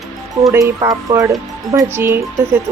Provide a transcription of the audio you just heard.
कुरडई, पापड, भजी तसेच.